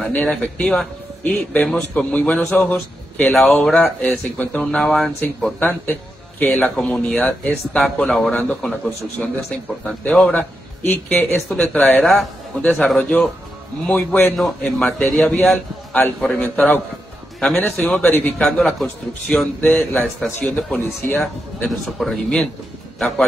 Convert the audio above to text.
Manera efectiva y vemos con muy buenos ojos que la obra se encuentra en un avance importante, que la comunidad está colaborando con la construcción de esta importante obra y que esto le traerá un desarrollo muy bueno en materia vial al corregimiento Arauca. También estuvimos verificando la construcción de la estación de policía de nuestro corregimiento, la cual